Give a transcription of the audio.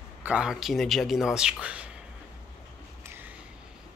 Carro aqui no diagnóstico.